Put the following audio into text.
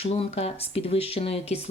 Шлунка з підвищеною кислотністю.